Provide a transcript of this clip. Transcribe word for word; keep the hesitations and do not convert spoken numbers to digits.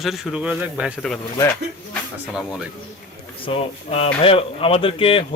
শুরু করা যাক, ভাইয়ের সাথে কথা বলি। ভাইয়া, আসসালামু আলাইকুম। সো ভাইয়া, আমাদেরকে।